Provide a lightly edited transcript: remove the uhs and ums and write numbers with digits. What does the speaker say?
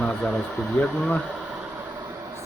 Вона зараз під'єднана.